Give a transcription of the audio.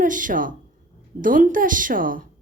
স, দন্তাস্য।